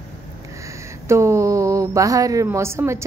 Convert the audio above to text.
तो बाहर मौसम अच्छा।